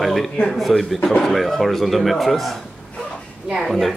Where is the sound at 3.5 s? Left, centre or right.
Centre.